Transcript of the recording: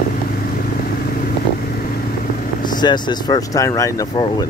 Seth's his first time riding the four-wheeler.